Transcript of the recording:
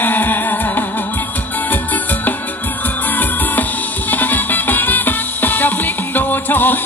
จะพลิกดูโฉม